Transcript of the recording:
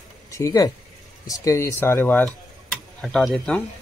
ठीक है। इसके ये सारे वायर हटा देता हूँ।